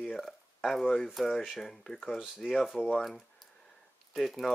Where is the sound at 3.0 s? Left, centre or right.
Centre.